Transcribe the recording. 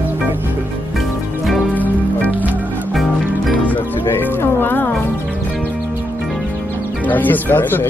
These are today. Oh wow. That's a